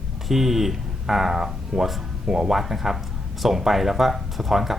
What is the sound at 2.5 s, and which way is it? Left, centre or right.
Speech, centre.